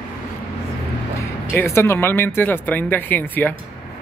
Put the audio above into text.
Estas normalmente las traen de agencia.